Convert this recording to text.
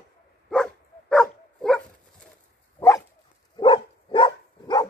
(no speech)